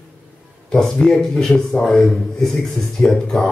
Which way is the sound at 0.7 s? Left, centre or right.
Centre.